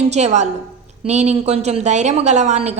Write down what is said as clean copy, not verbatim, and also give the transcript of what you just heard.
వాళ్ళు. నేనింకొంచెం ధైర్యము గలవాణ్ణి.